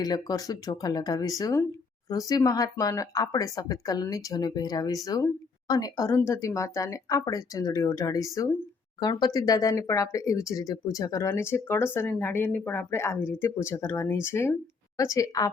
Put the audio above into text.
તિલક કરશું, ચોખા લગાવીશું. ઋષિ મહાત્માને આપણે સફેદ કલરની જને પહેરાવીશું અને અરુંધતી માતાને આપણે ચુંદડી ઓઢાડીશું. ગણપતિ દાદાની પણ આપણે એવી જ રીતે પૂજા કરવાની છે. કળશ અને નાળિયેરની પણ આપણે આવી રીતે પૂજા કરવાની છે. પછી.